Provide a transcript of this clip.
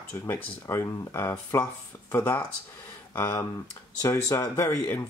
Makes his own fluff for that. So it's very